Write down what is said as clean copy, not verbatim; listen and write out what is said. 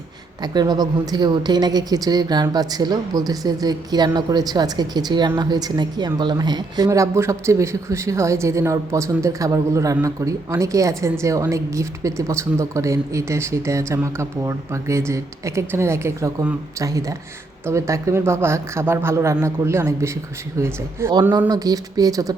তাকরিমের বাবা ঘুম থেকে উঠেই নাকি খিচুড়ির ঘ্রাণ পাচ্ছিল, বলতেছে যে কি রান্না করেছো আজকে, খিচুড়ি রান্না হয়েছে নাকি? আমি বললাম হ্যাঁ। তাকরিমের আব্বু সবচেয়ে বেশি খুশি হয় যেদিন ওর পছন্দের খাবারগুলো রান্না করি। অনেকেই আছেন যে অনেক গিফট পেতে পছন্দ করেন, এটা সেটা, জামা কাপড় বা গ্যাজেট, এক একজনের এক এক রকম চাহিদা। তবে তাকরিমের বাবা খাবার ভালো রান্না করলে অনেক বেশি খুশি হয়ে যায়। অন্য অন্য গিফট পেয়ে যত